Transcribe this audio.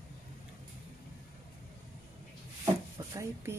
Pakaipi.